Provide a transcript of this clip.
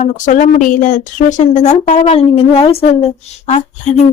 உனக்கு சொல்ல முடியல சுச்சுவேஷன் இருந்தாலும் பரவாயில்ல, நீ மெதுவாகவே சொல்லு. எனக்கு.